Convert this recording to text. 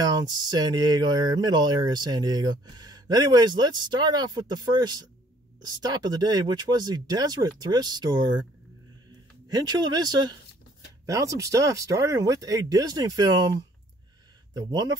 San Diego area, middle area of San Diego. Anyways, let's start off with the first stop of the day, which was the Deseret Thrift Store in Chula Vista. Found some stuff, starting with a Disney film, The Wonderful